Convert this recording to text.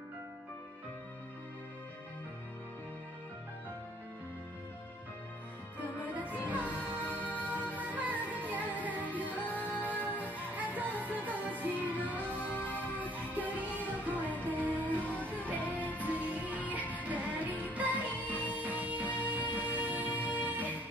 友達もまだやだよ。あと少しの距離を超えて特別になりたい。